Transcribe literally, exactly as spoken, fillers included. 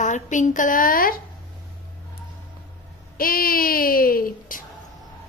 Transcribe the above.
Dark pink color, eight.